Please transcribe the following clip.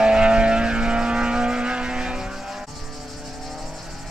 (no speech)